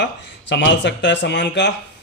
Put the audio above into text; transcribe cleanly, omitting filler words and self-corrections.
संभाल सकता है सामान का।